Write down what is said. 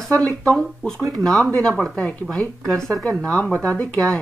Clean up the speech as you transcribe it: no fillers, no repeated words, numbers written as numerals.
Cursor लिखता हूँ उसको एक नाम देना पड़ता है कि भाई कर्सर का नाम बता दे क्या है।